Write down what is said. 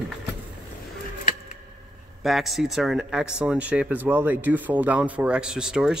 Back seats are in excellent shape as well. They do fold down for extra storage.